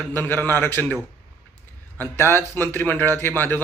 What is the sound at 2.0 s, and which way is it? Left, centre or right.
A man's voice, left.